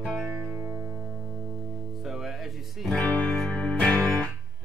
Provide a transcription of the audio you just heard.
So as you see,